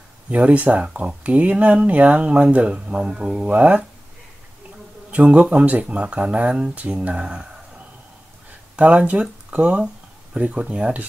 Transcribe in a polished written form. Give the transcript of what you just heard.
Yorisa, kokinan yang mandel, membuat jungguk eumsik, makanan Cina. Kita lanjut ke berikutnya. Di